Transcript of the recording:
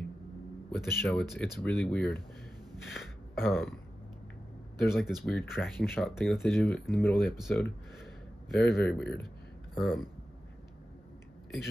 With the show, it's really weird. There's like this weird tracking shot thing that they do in the middle of the episode. Very, very weird. It